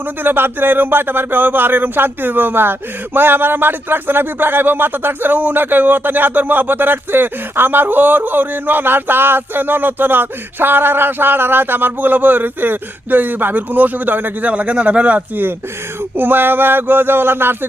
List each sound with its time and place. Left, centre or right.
0.2 s speech: right
16.1 s speech: right